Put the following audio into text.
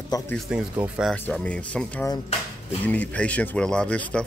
I thought these things go faster. I mean, sometimes you need patience with a lot of this stuff.